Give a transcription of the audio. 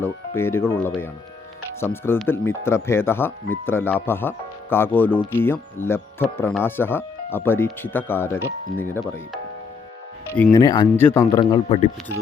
പേരുകളുള്ളവയാണ്. സംസ്കൃതത്തിൽ മിത്രഭേദ, മിത്രലാഭ, കാകോലൂകീയം, ലബ്ധപ്രണാശ, അപരീക്ഷിത കാരകം എന്നിങ്ങനെ പറയും. ഇങ്ങനെ 5 തന്ത്രങ്ങൾ പഠിപ്പിച്ചത്.